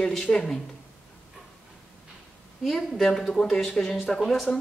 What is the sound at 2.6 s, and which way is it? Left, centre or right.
Speech, centre.